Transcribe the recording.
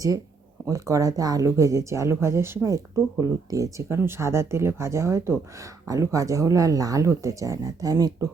যে ওই কড়াতে আলু ভেজেছি, আলু ভাজার সময় একটু হলুদ দিয়েছি, কারণ সাদা তেলে ভাজা হয় তো আলু ভাজা হলে আর লাল হতে চায় না, তাই আমি একটু।